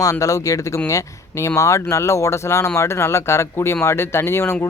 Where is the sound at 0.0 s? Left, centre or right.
Left.